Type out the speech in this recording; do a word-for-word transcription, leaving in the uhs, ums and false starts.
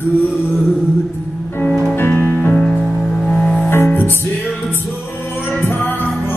Good. The timber tore apart.